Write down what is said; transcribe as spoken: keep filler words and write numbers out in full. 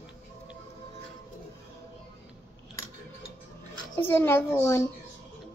Here's another one.